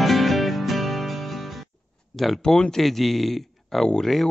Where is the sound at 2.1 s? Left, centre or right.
Centre.